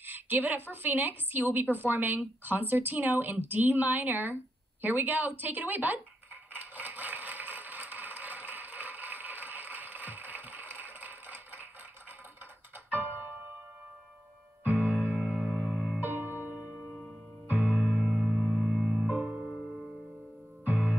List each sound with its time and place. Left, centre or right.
0.0 s a woman's voice: right
6.5 s a sound: right
12.7 s music: right
14.6 s music: right
16.0 s music: right; by 19.4 s centre
20.6 s music: right